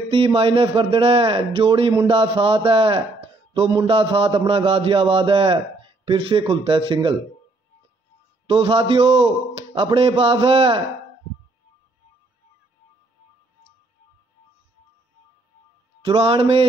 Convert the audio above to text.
33 minus कर देना है, जोड़ी मुंडा 7 है तो मुंडा 7 अपना गाजियाबाद है, फिर से खुलता है सिंगल। तो साथियों अपने पास है 94।